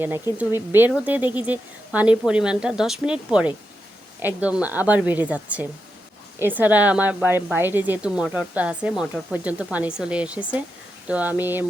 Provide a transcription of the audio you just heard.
না, কিন্তু বের হতে দেখি যে পানির পরিমাণটা 10 মিনিট পরে একদম আবার বেড়ে যাচ্ছে। এছাড়া আমার বাইরে যেহেতু মোটরটা আছে, মোটর পর্যন্ত পানি চলে এসেছে। তো আমি